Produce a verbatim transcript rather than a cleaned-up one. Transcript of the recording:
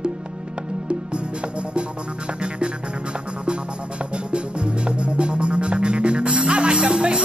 I like the bass.